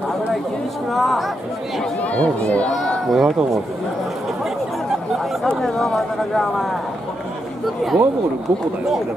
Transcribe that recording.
危ない、厳しくな。もうやられたと思うんですよ。フォアボール5個だよ。